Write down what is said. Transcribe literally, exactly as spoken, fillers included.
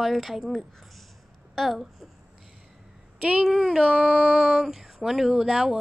Water type move. Oh. Ding dong. Wonder who that was.